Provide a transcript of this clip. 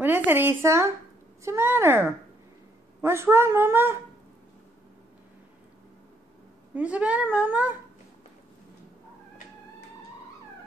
What is it, Issa? What's the matter? What's wrong, Mama? What's the matter, Mama?